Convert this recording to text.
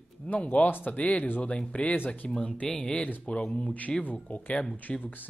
não gosta deles ou da empresa que mantém eles por algum motivo, qualquer motivo que